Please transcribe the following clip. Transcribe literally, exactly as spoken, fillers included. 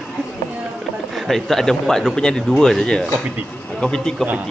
Itu ada empat, rupanya ada dua saja. Coffee tea. Coffee tea, coffee tea.